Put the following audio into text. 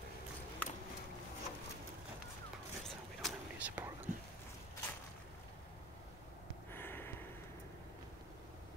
Problem is that we don't have any support on it.